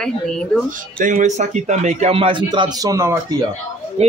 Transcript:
Lindo. Tem esse aqui também, que é mais um tradicional aqui, ó. Com